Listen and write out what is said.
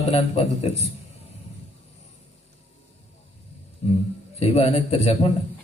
అతను ఎంత మంది తెలుసు? చెయ్యి బాగానే ఎత్తారు చెప్పండి.